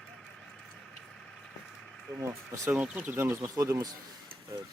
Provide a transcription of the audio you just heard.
В цьому населеному пункті, де ми знаходимося.